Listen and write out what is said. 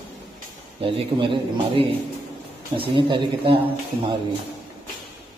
Jadi kemari, mestinya tadi kita kemari.